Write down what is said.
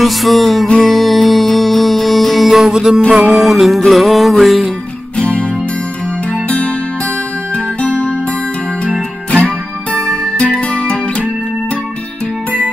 Full rule over the morning glory.